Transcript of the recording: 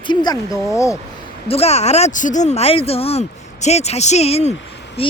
팀장도 누가 알아주든 말든 제 자신.